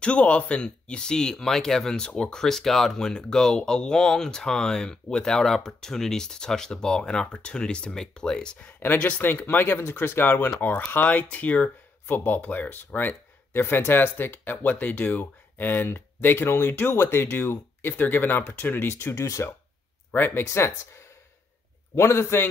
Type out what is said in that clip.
Too often, you see Mike Evans or Chris Godwin go a long time without opportunities to touch the ball and opportunities to make plays. And I just think Mike Evans and Chris Godwin are high-tier football players, right? They're fantastic at what they do, and they can only do what they do if they're given opportunities to do so, right? Makes sense. One of the things